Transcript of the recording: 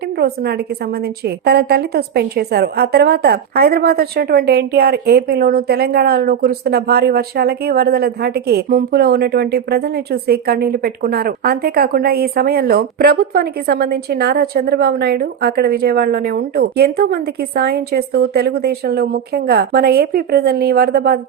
పుట్టినరోజు నాటికి సంబంధించి తన తల్లితో స్పెండ్ చేశారు. ఆ తర్వాత హైదరాబాద్ వచ్చినటువంటి ఎన్టీఆర్ ఏపీలోను తెలంగాణలోను కురుస్తున్న భారీ వర్షాలకి, వరదల ధాటికి ముంపులో ఉన్నటువంటి ప్రజల్ని చూసి కన్నీళ్లు పెట్టుకున్నారు. అంతేకాకుండా ఈ సమయంలో ప్రభుత్వానికి సంబంధించి నారా చంద్రబాబు నాయుడు అక్కడ విజయవాడలోనే ఉంటూ ఎంతో మందికి సాయం చేస్తూ తెలుగుదేశంలో ముఖ్యంగా మన ఏపీ ప్రజల్ని వరద బాధితుల